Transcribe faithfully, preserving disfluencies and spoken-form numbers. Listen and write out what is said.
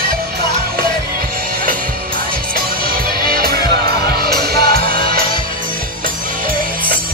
My way. I just couldn't live without a light.